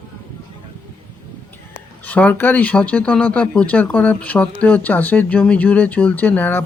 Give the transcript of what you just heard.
সরকারি সচেতনতা প্রচার করা সত্ত্বেও চাষের জমি জুড়ে চলছে ন্যাড়া।